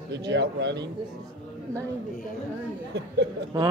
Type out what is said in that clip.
Did you outrun him? This is money that they earned.